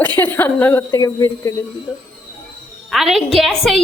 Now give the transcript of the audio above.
রান্নাঘর থেকে বের করে দিল। আরে গ্যাসে।